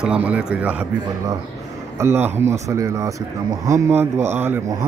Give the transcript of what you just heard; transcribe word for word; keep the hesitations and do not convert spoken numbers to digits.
अस्सलाम अलैकुम या हबीब अल्लाह, अल्लाहुम्मा सल्ली अला सय्यिदना मुहम्मद व आले मुहम्मद।